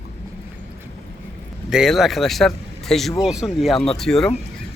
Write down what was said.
Değerli arkadaşlar, tecrübe olsun diye anlatıyorum.